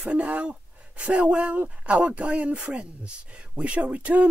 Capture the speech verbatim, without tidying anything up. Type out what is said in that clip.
For now, farewell, our Gaian friends. We shall return.